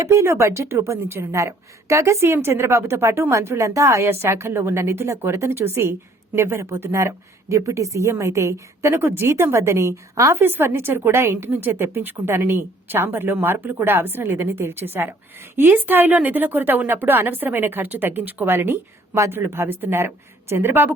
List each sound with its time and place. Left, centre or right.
0.0 s a woman's voice: right
10.3 s a woman's voice: right